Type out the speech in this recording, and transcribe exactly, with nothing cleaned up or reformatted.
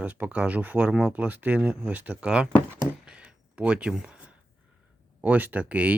Зараз покажу форму пластини. Ось така. Потім ось такий.